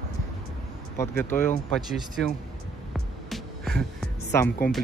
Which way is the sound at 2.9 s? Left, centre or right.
Centre.